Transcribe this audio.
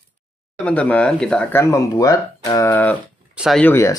Teman-teman, kita akan membuat sayur ya.